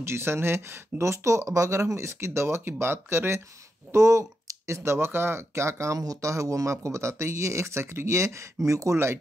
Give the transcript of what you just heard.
है। दोस्तों अब अगर हम इसकी दवा की बात करें तो इस दवा का क्या काम होता है वो हम आपको बताते हैं। ये एक सक्रिय म्यूकोलाइटिक।